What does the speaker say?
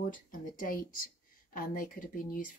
And the date, and they could have been used.